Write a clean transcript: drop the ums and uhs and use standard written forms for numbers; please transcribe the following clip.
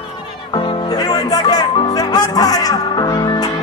Do it again. Say,